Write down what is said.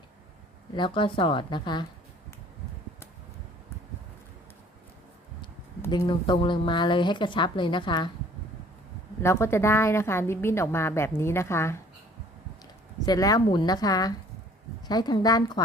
แล้วก็สอดนะคะ ดึงตรงๆลงมาเลยให้กระชับเลยนะคะ เราก็จะได้นะคะริบบิ้นออกมาแบบนี้นะคะ เสร็จแล้วหมุนนะคะ ใช้ทางด้านขวา